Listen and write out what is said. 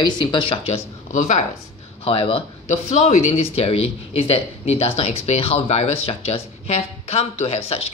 Simple structures of a virus. However, the flaw within this theory is that it does not explain how virus structures have come to have such